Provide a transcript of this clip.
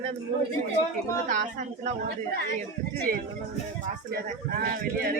ஆசாரத்துல ஓடு, அதை எடுத்துட்டு வாசல்ல. வெளியே.